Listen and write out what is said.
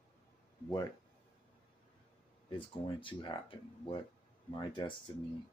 what is going to happen, what my destiny.